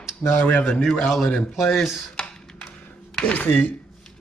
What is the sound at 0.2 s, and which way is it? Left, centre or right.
Speech, left.